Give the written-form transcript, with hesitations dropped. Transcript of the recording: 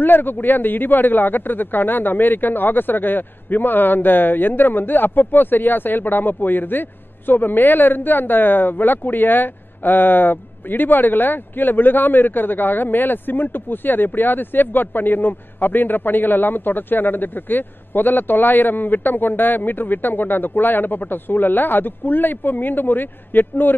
உள்ள இருக்கக்கூடிய அந்த இடிபாடுகளை அகற்றுறதுக்கான அந்த அமெரிக்கன் ஆகஸ்ட் ரக அந்த எந்திரம் வந்து அப்பப்போ சரியா செயல்படாம போயிருது. ஸோ இப்போ மேல இருந்து அந்த விழக்கூடிய இடிபாடுகளை கீழே விழுகாம இருக்கிறதுக்காக மேலே சிமெண்ட் பூசி அதை எப்படியாவது சேஃப்கார்ட் பண்ணிடணும் அப்படின்ற பணிகள் எல்லாம் தொடர்ச்சியாக நடந்துட்டு இருக்கு. முதல்ல 900 விட்டம் கொண்ட மீட்டர் விட்டம் கொண்ட அந்த குழாய் அனுப்பப்பட்ட சூழல்ல அதுக்குள்ள இப்போ மீண்டும் ஒரு 800